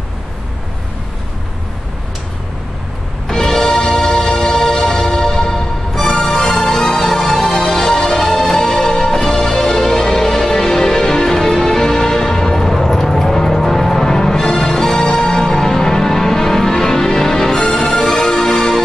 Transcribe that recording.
(no speech)